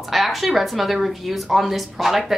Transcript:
I actually read some other reviews on this product that